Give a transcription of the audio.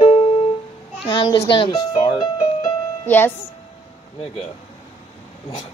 And I'm just gonna Did you just fart? Yes. Nigga.